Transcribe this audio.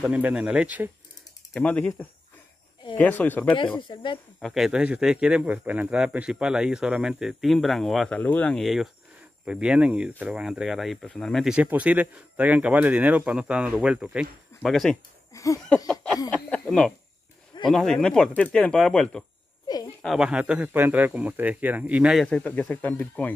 También venden la leche. ¿Qué más dijiste? Queso y sorbete. Queso y sorbete. Ok, entonces si ustedes quieren, pues en la entrada principal ahí solamente timbran o saludan y ellos pues vienen y se lo van a entregar ahí personalmente. Y si es posible, traigan cabal el dinero para no estar dando vuelto, ¿ok? ¿Va que sí? No. O no es así, no importa, tienen para dar vuelto. Sí. Ah, baja, entonces pueden traer como ustedes quieran. Y mira, ya aceptan Bitcoin.